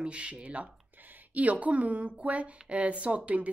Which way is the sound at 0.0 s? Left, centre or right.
Right.